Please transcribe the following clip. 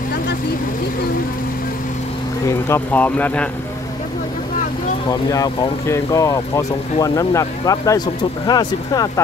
เครนก็พร้อมแล้วนะฮะ ความยาวของเครนก็พอสมควรน้ำหนักรับได้สูงสุด 55 ตัน